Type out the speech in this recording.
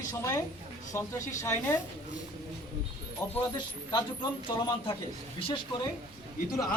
সময়ে সন্ত্রাসী শাহীনের অপরাধের কার্যক্রম চলমান থাকে। বিশেষ করে ঈদুল।